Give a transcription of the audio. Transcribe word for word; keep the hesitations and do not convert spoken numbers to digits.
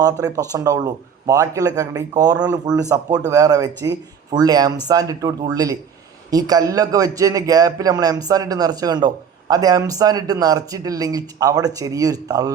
മാത്രമേ പ്രശ്നം ഉണ്ടാവുള്ളൂ. ബാക്കിയുള്ള കണ്ട ഈ കോർണറിൽ ഫുള്ള് സപ്പോർട്ട് വേറെ വെച്ച് ഫുള്ള് എംസാൻഡ് ഇട്ട് കൊടുത്ത് ഉള്ളിൽ ഈ കല്ലൊക്കെ വെച്ചതിന്റെ ഗ്യാപ്പിൽ നമ്മൾ എംസാൻഡ് ഇട്ട് നിറച്ച് കണ്ടോ? അത് എംസാൻഡ് ഇട്ട് നിറച്ചിട്ടില്ലെങ്കിൽ അവിടെ ചെറിയൊരു തള്ള.